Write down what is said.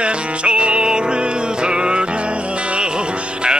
River now.